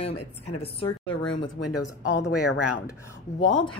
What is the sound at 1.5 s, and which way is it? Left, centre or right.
Speech, left.